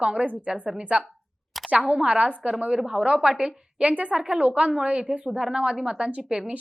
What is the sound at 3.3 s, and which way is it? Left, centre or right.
A woman's voice, right.